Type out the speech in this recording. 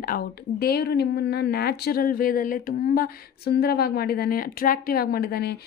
Out. ದೇವರು ನಿಮ್ಮನ್ನು natural ವೇದಲ್ಲೇ ತುಂಬ ಸುಂದರವಾಗಿ ಮಾಡಿದ್ದಾನೆ, ಅಟ್ರಾಕ್ಟಿವ್ ಆಗಿ ಮಾಡಿದ್ದಾನೆ.